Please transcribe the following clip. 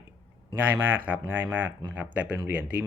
ง่ายมากครับง่ายมากนะครับ แต่เป็นเหรียญที่